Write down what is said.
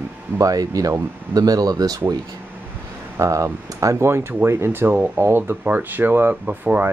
by, you know, the middle of this week. I'm going to wait until all of the parts show up before I